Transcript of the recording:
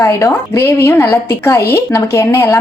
ஆயிடும். கிரேவியும் நல்லா திக்காயி நமக்கு எண்ணெய் எல்லாம்